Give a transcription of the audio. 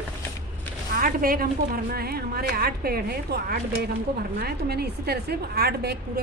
8 bag हमको भरना है, हमारे 8 पेड़ है तो 8 बैग हमको भरना है। तो मैंने इसी तरह से 8 बैग पूरे।